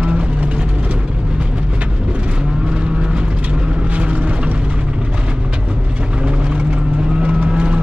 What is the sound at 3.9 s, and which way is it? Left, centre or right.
Vehicle, right.